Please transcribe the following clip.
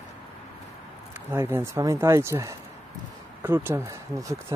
Tak więc pamiętajcie, kluczem do sukcesu.